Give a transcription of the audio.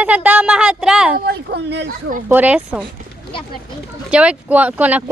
Sentado más atrás. Yo voy con Nelson. Por eso. Ya perdí. Yo voy con la.